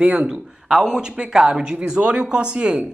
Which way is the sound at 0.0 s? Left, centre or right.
Right.